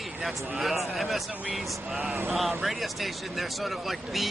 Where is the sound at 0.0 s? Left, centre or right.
Centre.